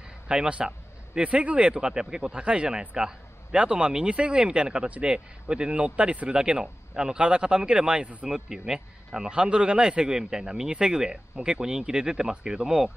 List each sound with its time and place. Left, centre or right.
0.3 s a man's voice: right